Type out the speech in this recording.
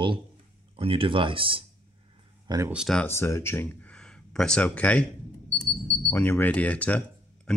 On your device and it will start searching. Press OK on your radiator and